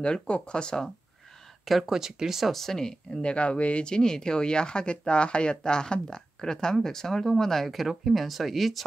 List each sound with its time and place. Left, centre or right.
0.0 s speech: left
1.7 s speech: centre
2.5 s speech: centre
3.2 s speech: left; by 8.8 s centre